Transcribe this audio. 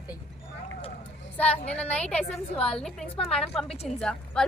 Sir, నిన్న night SMC వాళ్ళని principal madam పంపించింది సార్. వాళ్ళు.